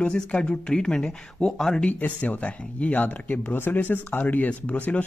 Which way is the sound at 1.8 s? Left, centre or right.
Left.